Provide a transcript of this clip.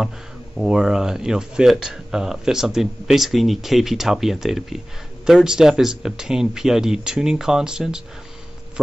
Or fit something. Basically, you need Kp, tau p, and theta p. Third step is obtain PID tuning constants.